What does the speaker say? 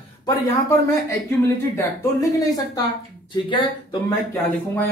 पर यहां पर मैं एक्यूमुलेटेड डेप्ट तो लिख नहीं सकता, ठीक है। तो मैं क्या लिखूंगा?